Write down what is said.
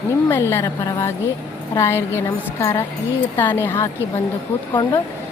ನಿಮ್ಮೆಲ್ಲರ ಪರವಾಗಿ ರಾಯರಿಗೆ ನಮಸ್ಕಾರ. ಈಗ ತಾನೇ ಹಾಕಿ ಬಂದು ಕೂತ್ಕೊಂಡು.